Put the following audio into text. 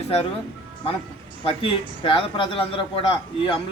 చేశారు. మనం ప్రతి పేద ప్రజలందరూ కూడా ఈ.